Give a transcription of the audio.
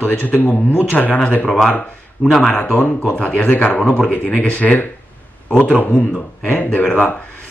De hecho, tengo muchas ganas de probar una maratón con zapatillas de carbono porque tiene que ser otro mundo, ¿eh? De verdad.